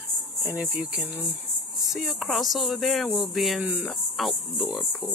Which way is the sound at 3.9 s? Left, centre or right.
Centre.